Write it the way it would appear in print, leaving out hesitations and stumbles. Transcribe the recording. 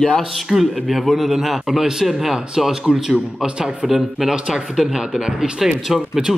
Jeres skyld, at vi har vundet den her. Og når I ser den her, så også guldtuben. Også tak for den. Men også tak for den her. Den er ekstremt tung. Men tusind.